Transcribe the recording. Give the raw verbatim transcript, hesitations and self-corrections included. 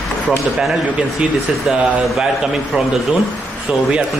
From the panel you can see this is the wire coming from the zone. So we are